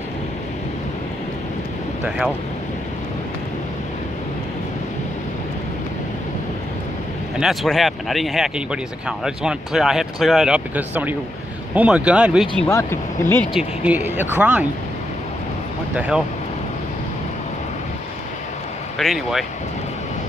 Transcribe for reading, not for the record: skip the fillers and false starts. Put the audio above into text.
What the hell? And that's what happened. I didn't hack anybody's account. I just want to clear. I have to clear that up because somebody, oh my God, Raging Rock admitted to a crime. What the hell? But anyway.